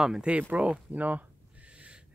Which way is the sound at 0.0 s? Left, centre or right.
Centre.